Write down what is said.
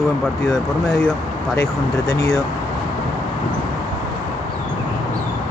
Buen partido de por medio, parejo, entretenido.